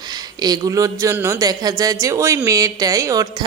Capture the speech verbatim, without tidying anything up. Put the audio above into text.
এগুলোর জন্য দেখা যায় যে ওই মেয়েটাই অর্থাৎ।